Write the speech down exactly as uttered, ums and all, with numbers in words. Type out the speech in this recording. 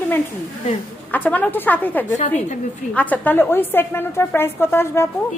Complimentary. হ্যাঁ। আচ্ছা, মানে ওটা সাথেই থাকবে? ফ্রি? সাথেই থাকবে, free। আচ্ছা, তাহলে ওই সেট মেনুটার প্রাইস কত আসবে আপু?